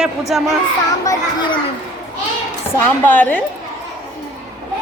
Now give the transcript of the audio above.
பூஜாமா? சாம்பார் கீரை மேம். சாம்பார்.